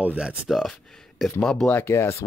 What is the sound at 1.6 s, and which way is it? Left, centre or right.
Speech, left.